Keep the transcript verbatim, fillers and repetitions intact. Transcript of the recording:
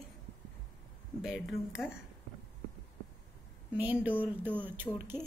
Bedroom का main door दो छोड़ के।